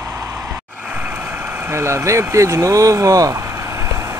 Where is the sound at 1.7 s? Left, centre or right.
Right.